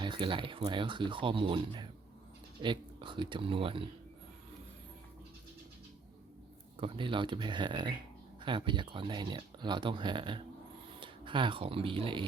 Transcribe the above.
คืออะไร y ก็คือข้อมูลนะครับ x คือจำนวน ก่อนที่เราจะไปหาค่าพยากรณ์ได้เนี่ย เราต้องหาค่าของ b และ a.